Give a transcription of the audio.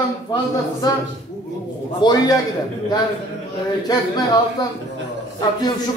Fazlası da boyuya gider. Yani kesme alttan atıyorum şu.